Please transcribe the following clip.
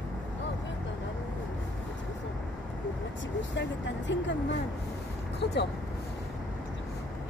어, 그러니까 나는 집에서 같이 못 살겠다는 생각만 커져.